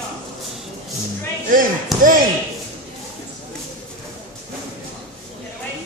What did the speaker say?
In, in.